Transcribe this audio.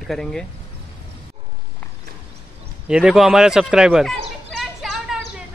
करेंगे। ये देखो हमारा सब्सक्राइबर।